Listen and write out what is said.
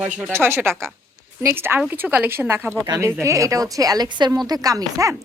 600 টাকা। নেক্সট আরো কিছু কালেকশন দেখাবো আপনাদেরকে। এটা হচ্ছে অ্যালেক্সের মধ্যে কামিজ, হ্যাঁ।